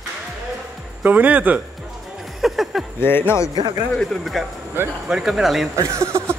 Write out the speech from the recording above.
Ficou bonito? Véi, não, grava eu entrando do cara. Agora em câmera lenta.